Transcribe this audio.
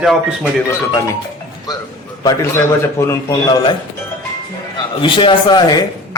ऑफिसमध्ये बसलोत आम्ही. पाटील साहेबाच्या फोनून फोन लावलाय. विषय असा आहे.